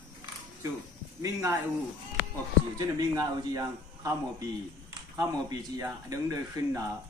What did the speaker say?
Chu ming ngai u op chi, chu na ming ngai u chi yang, kha mo pi, kha mo pi chi yang, adang de khin na.